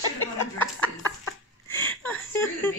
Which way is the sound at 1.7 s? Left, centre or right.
Centre.